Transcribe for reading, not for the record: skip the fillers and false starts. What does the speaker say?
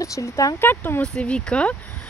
Или там, както му се вика.